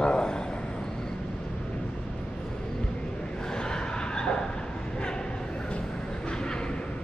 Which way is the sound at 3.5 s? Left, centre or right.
Centre.